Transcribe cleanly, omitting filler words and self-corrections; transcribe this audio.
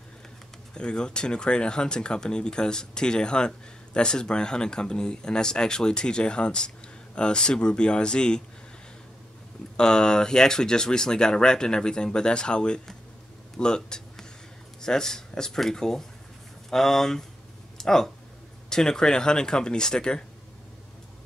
There we go, Tuna Crate and Hunting Company, because TJ Hunt, that's his brand, Hunting Company, and that's actually TJ Hunt's Subaru BRZ. He actually just recently got it wrapped and everything, but that's how it looked. So that's pretty cool. Oh, Tuna Crate and Hunting Company sticker.